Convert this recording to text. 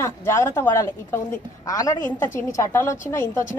జాగ్రత్త పడాలి. ఇట్లా ఉంది ఆల్రెడీ. ఇంత చిన్ని చట్టాలు వచ్చినా ఇంత వచ్చినా.